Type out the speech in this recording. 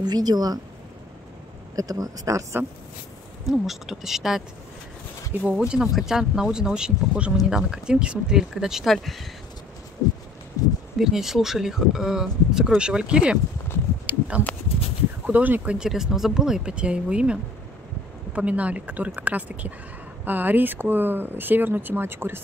Увидела этого старца. Ну, может, кто-то считает его Одином, хотя на Одина очень похоже. Мы недавно картинки смотрели, когда читали, вернее, слушали их «Сокровища Валькирии». Там художника интересного, забыла опять я его имя, упоминали, который как раз-таки арийскую, северную тематику рисовал.